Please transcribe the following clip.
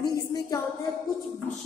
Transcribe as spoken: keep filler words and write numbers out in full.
इसमें क्या होता है, कुछ।